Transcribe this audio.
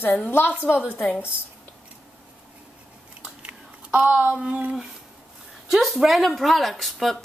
And lots of other things. Just random products, but